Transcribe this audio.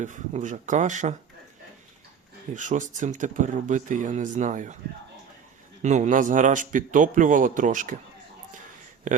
Вже каша. І що з цим тепер робити, я не знаю. Ну, у нас гараж підтоплювало трошки.